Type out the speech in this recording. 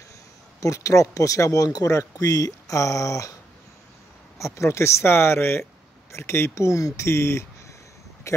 Purtroppo siamo ancora qui a protestare perché i punti che